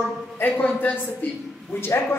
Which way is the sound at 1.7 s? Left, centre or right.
Left.